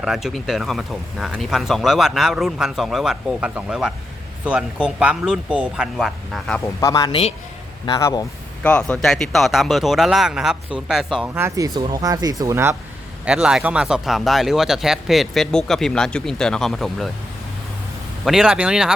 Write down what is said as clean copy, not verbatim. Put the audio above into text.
ร้านจุ๊บอินเตอร์นครปฐมนะอันนี้1,200 วัตต์นะรุ่น 1,200 วัตต์โปร1,200 วัตต์ ส่วนโครงปั๊มรุ่นโปร1,000 วัตต์นะครับผมประมาณนี้ นะครับผมก็สนใจติดต่อตามเบอร์โทรด้านล่างนะครับ 0825406540 นะครับ add ไลน์เข้ามาสอบถามได้ หรือว่าจะแชทเพจ Facebook ก็พิมพ์ร้านจุ๊บอินเตอร์นครปฐมเลย วันนี้ลาเพียงเท่านี้นะครับ